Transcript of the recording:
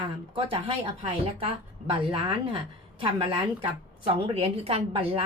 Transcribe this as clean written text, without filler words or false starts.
ก็จะให้อภัยและก็ balance ค่ะทำ balance กับสองเหรียญคือการ balance.